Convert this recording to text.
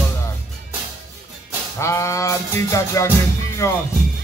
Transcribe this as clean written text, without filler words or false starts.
Artistas clandestinos.